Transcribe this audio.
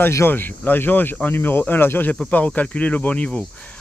La jauge en numéro 1, la jauge, elle ne peut pas recalculer le bon niveau.